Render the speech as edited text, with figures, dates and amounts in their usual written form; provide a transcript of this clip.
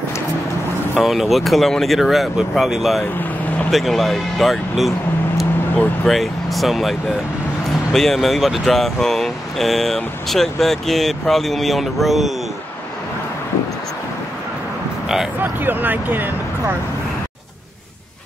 I don't know what color I want to get a wrap, but probably like, I'm thinking like dark blue or gray, something like that. But yeah, man, we about to drive home, and I'm gonna check back in probably when we on the road. All right. Fuck you, I'm not getting in the car.